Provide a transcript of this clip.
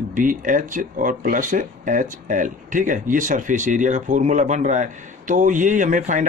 BH और plus HL, ठीक है। ये सरफेस एरिया का फॉर्मूला बन रहा है। तो ये हमें फाइंड।